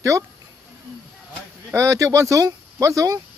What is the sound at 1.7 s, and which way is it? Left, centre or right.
Speech, right.